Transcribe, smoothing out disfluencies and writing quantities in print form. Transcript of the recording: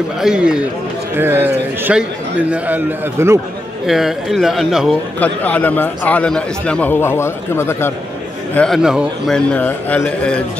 أي شيء من الذنوب، إلا أنه قد أعلن إسلامه، وهو كما ذكر أنه من.